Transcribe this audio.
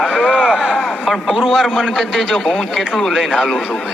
પણ પુરવાર મન કરી દેજો કે હું કેટલું લઈને હાલું છું.